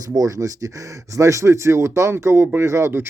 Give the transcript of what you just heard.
Можливості. Знайшли цілу танкову бригаду.